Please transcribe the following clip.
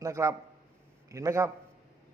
นะครับ เห็นไหมครับ